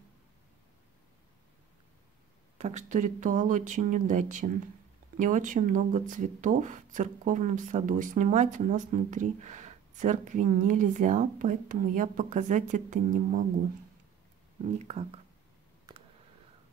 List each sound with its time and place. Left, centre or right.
2.6 s speech: centre
14.8 s speech: centre
15.9 s a sound: centre